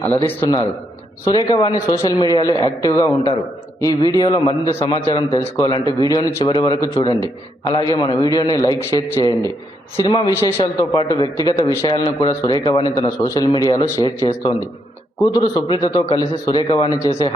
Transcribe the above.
అలరిస్తున్నారు. Surekhavani social మీడియాలో యాక్టివ్గా ఉంటారు. ఈ వీడియోలో మరింత సమాచారం తెలుసుకోవాలంటే వీడియోని చివరి వరకు చూడండి. అలాగే మన వీడియోని లైక్, షేర్ చేయండి. సినిమా విశేషాలతో పాటు వ్యక్తిగత విషయాలను కూడా సురేఖవాణి తన సోషల్ మీడియాలో షేర్ చేస్తోంది. కూతురు సుప్రీతతో కలిసి సురేఖవాణి చేసే.